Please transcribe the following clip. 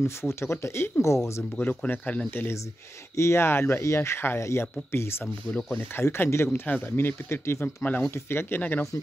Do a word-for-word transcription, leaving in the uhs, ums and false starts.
Futhi kodwa ingozi, mbukelo khona ekhaya, nentelezi iyalwa, iyashaya, iyabhubhisa, mbukelo khona ekhaya. Ikhandile kumthandaza mina e P thirty eMpumalanga ukuthi fika kuyena-ke. Nawufuna.